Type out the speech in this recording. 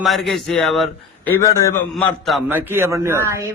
মার গেছে, আবার এইবার মারতাম নাকি আবার? হ্যাঁ।